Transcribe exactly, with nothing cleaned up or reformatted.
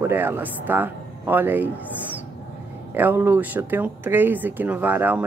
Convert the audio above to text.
Por elas, tá? Olha isso. É o luxo. Eu tenho três aqui no varal, mas